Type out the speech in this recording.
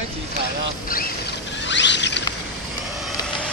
几层啊？